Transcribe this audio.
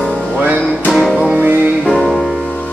When people meet.